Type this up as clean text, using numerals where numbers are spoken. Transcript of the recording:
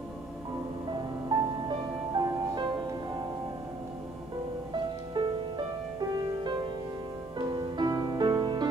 (no speech)